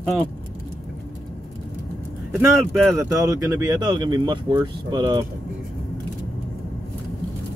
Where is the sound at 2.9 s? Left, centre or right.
Centre.